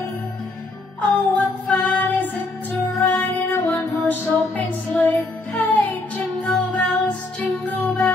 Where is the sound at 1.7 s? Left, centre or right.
Centre.